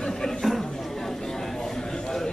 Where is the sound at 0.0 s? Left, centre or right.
Centre.